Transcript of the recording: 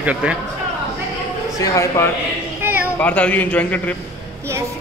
करते हैं। Say hi Parth. Hello. Parth, are you enjoying the trip? Yes.